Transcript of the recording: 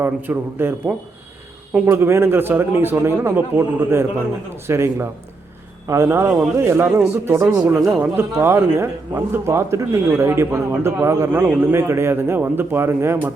அனுப்பிச்சி விட்டுட்டே இருப்போம். உங்களுக்கு வேணுங்கிற சரக்கு நீங்கள் சொன்னீங்கன்னா நம்ம போட்டு விட்டுட்டே இருப்பாங்க. சரிங்களா? அதனால் வந்து எல்லாருமே வந்து தொடர்பு கொள்ளுங்க, வந்து பாருங்கள். வந்து பார்த்துட்டு நீங்கள் ஒரு ஐடியா பண்ணுங்கள். வந்து பார்க்குறனால ஒன்றுமே கிடையாதுங்க. வந்து பாருங்கள்.